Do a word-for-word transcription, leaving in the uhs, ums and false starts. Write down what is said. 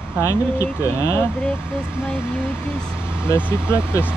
Hungry Kitty, huh? Breakfast, my beauties. Let's eat breakfast.